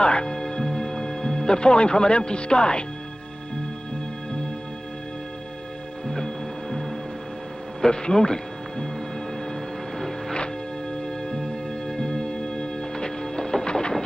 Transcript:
They're falling from an empty sky. They're floating.